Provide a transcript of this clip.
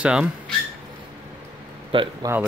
Some, but wow,